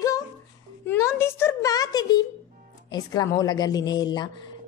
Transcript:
Non disturbatevi, esclamò la gallinella.